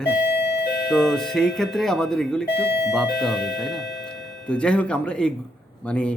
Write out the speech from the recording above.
না? তো সেই ক্ষেত্রে আমাদের এগুলো একটু ভাবতে হবে, তাই না? তো যাই হোক, আমরা এই মানে।